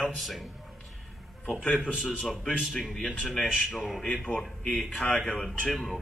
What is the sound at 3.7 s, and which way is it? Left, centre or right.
Speech, centre.